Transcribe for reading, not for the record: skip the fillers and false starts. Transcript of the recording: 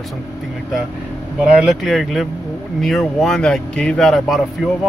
something like that. But I luckily I live near one that gave that. I bought a few of